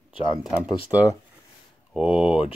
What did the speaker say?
John Tempesta. Oh,